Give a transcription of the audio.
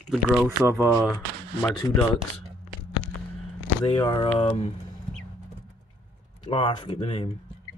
The growth of my two ducks. They are, oh, I forget the name.